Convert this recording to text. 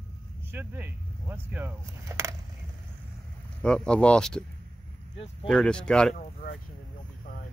Should be. Let's go. Oh, I lost it. There it is. Got it. Direction and you'll be fine.